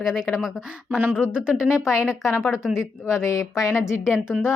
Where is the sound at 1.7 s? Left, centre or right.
Left.